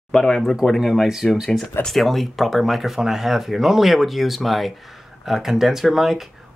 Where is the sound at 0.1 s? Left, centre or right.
Centre.